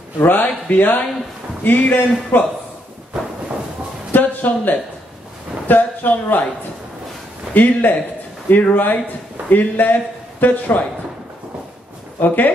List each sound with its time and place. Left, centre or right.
0.2 s a man's voice: left
4.1 s a sound: left
5.7 s a man's voice: left
7.5 s a man's voice: left
12.2 s a man's voice: left